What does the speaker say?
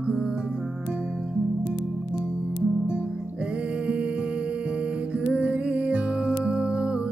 Leikur í.